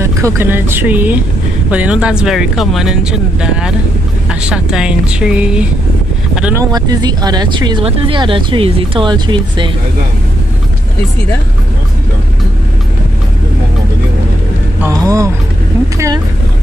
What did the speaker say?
A coconut tree, but you know that's very common in Trinidad. A chataigne tree. I don't know what is the other trees. What is the other trees? The tall trees there. You see that? Oh, okay.